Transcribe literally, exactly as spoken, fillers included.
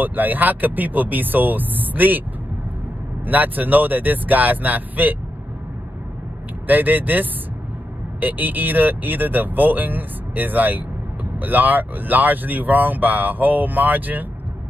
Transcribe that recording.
Like, how could people be so sleep not to know that this guy's not fit? They did this. Either either the voting is like lar- largely wrong by a whole margin,